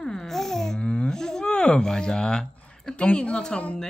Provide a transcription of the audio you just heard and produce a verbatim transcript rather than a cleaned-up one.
음, 어, 맞아. 삐니 누나처럼 웃네.